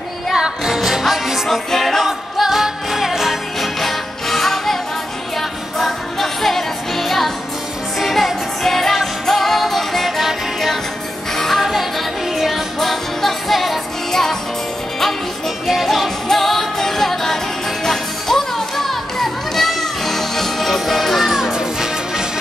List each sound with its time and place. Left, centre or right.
0.7 s music: centre
1.5 s music: centre
2.4 s music: centre
3.6 s music: centre
5.8 s music: centre
11.3 s music: centre
12.4 s music: centre
12.7 s music: centre
15.6 s music: centre
16.3 s music: centre
21.2 s music: centre